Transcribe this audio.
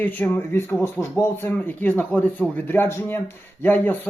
Діючим військовослужбовцем, який знаходиться у відрядженні. Я є